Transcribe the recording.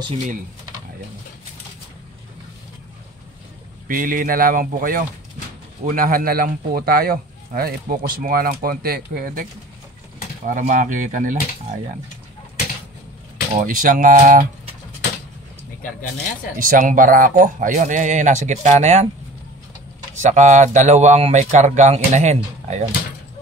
12,000. Ayan. Pili na lamang po kayo. Unahan na lang po tayo. Ay, i-focus mo nga ng konti, Kuya Edek, para makikita nila. Ayan. O, isang May karga na yan, sir. Isang barako. Ayun, ayun, ayun, nasa gitna na yan. Saka dalawang may kargang inahin. Ayun.